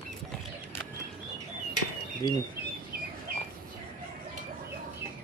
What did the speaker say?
Dini.